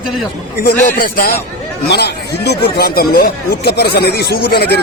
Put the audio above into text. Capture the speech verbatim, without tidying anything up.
తెలియజేసుకుంటున్నాం. ఇంకో ఇంకో ప్రశ్న, మన హిందూపూర్ ప్రాంతంలో ఉట్ల పరస అనేది సూగూరులోనే జరుగుతుంది.